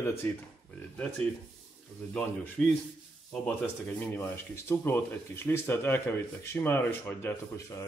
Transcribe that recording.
Decit, vagy egy decit, az egy langyos víz, abba tesztek egy minimális kis cukrot, egy kis lisztet, elkeveritek simára, és hagyjátok, hogy fel.